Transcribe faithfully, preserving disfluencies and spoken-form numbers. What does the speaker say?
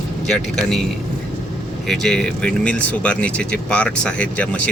ज्या ठिकाणी हे जे विंडमिल्स उभारणीचे जे पार्ट्स आहेत, ज्या मशीन.